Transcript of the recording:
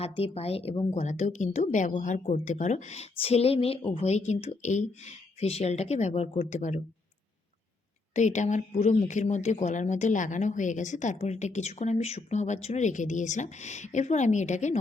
হাতে, পায়ে এবং গলাতেও কিন্তু ব্যবহার করতে পারো। ছেলে মেয়ে উভয়ই কিন্তু এই ফেসিয়ালটাকে ব্যবহার করতে পারো। তো এটা আমার পুরো মুখের মধ্যে, গলার মধ্যে লাগানো হয়ে গেছে। তারপর এটা কিছুক্ষণ আমি শুকনো হবার জন্য রেখে দিয়েছিলাম। এরপর আমি এটাকে